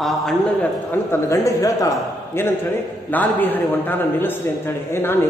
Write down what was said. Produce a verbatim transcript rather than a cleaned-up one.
ಆ ಅಣ್ಣಗ ಅಣ್ಣ ತನ್ನ ಗಂಡಗೆ ಹೇಳ್ತಾಳ ಏನಂತ ಹೇಳಿ, ಲಾಲ್ ಬಿಹಾರಿ ಹೊಂಟಾನ ನಿಲ್ಲಿಸ್ರಿ ಅಂತ ಹೇಳಿ. ಏ ನಾನು.